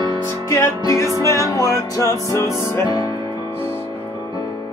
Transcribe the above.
To get these men worked up so sad.